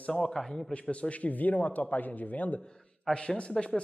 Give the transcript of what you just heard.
Ao carrinho para as pessoas que viram a tua página de venda, a chance das pessoas